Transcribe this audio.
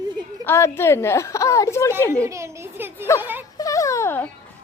അത് തന്നെ. ആ, അടിച്ചു പൊളിക്കല്ലേ?